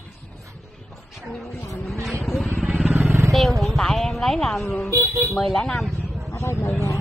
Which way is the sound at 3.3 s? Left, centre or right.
Centre.